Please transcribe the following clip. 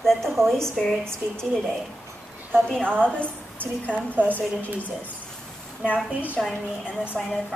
Let the Holy Spirit speak to you today, helping all of us to become closer to Jesus. Now please join me in the sign of the cross.